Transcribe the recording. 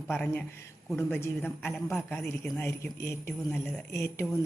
പറഞ്ഞ് കുടുംബജീവിതം അലമ്പാക്കാതിരിക്കുന്നതായിരിക്കും ഏറ്റവും നല്ലത്. ഏറ്റവും.